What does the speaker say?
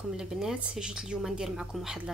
البنات، جيت اليوم ندير معكم واحد.